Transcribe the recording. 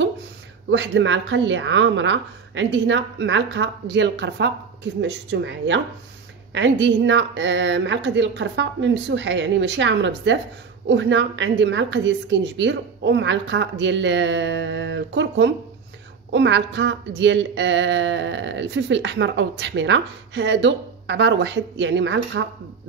واحد المعلقة اللي عامرة. عندي هنا معلقه ديال القرفه كيف ما شفتوا معايا، عندي هنا معلقه ديال القرفه ممسوحة يعني ماشي عامرة بزاف، وهنا عندي معلقه ديال السكينجبير ومعلقة ديال الكركم ومعلقة ديال الفلفل الأحمر او التحميره. هادو عبارة واحد يعني معلقه.